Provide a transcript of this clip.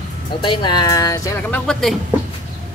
Đầu tiên là sẽ là cái móc vít đi.